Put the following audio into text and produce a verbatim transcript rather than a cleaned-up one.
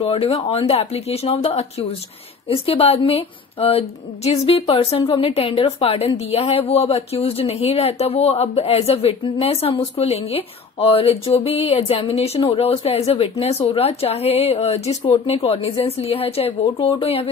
हुए on the application of the accused. इसके बाद में जिस भी पर्सन को हमने tender of pardon दिया है वो अब अक्यूज्ड नहीं रहता, वो अब as a witness हम उसको लेंगे और जो भी एग्जामिनेशन हो रहा है उसका as a witness हो रहा, चाहे जिस कोर्ट ने कॉग्निजेंस लिया है चाहे वो कोर्ट हो या फिर।